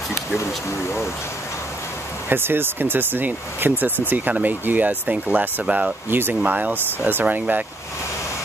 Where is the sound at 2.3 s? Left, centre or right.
Right.